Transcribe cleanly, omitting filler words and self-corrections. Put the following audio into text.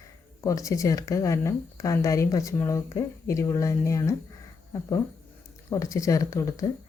കുറച്ച് ചേർക്കുക, കാരണം കാന്താരിയും പച്ചമുളകൊക്കെ എരിവുള്ള തന്നെയാണ്. അപ്പോൾ കുറച്ച് ചേർത്ത് കൊടുത്ത്.